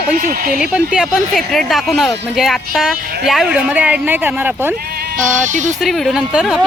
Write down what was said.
आपण शूट केली, पण ती आपण सेपरेट दाखवणार आहोत, म्हणजे आत्ता या व्हिडिओमध्ये ॲड नाही करणार आपण. ती दुसरी व्हिडिओ नंतर.